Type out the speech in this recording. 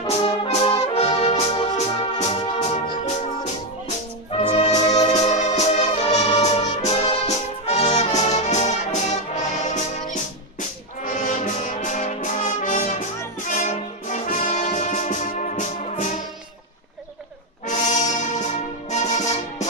(no speech)